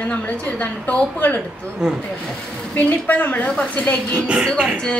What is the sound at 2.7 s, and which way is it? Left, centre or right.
A woman's voice, left.